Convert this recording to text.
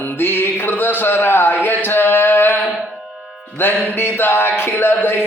பந்தீகிருதசராய ச தண்டிதாகில.